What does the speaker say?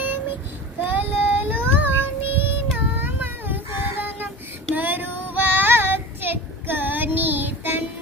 కలలోని నామకరణం మరువా చెక్కని.